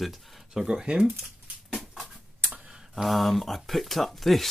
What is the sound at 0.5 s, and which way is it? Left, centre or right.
Speech, centre.